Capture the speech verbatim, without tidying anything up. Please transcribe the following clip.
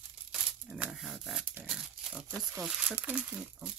And then I have that there. So this goes clipping here. Oh,